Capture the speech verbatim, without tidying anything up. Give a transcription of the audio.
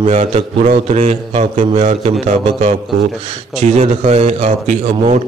मेयार तक पूरा उतरे, आपके मेयार के मुताबिक आपको चीज़ें दिखाएं, आपकी अमाउंट।